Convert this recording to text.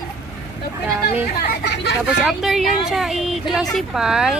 Dami. Tapos after yan siya i-classify.